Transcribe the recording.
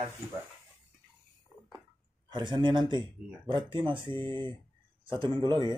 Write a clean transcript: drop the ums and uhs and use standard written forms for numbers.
Lagi, Pak. Hari Senin nanti. Iya. Berarti masih satu minggu lagi ya?